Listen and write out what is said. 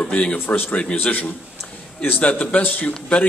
Being a first-rate musician is that the better.